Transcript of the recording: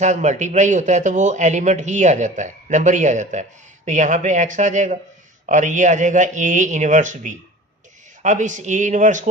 साथ मल्टीप्लाई होता है तो वो एलिमेंट ही आ जाता है, नंबर ही आ जाता है। तो यहाँ पे x आ जाएगा और ये आ जाएगा A inverse B। अब इस ए इनवर्स को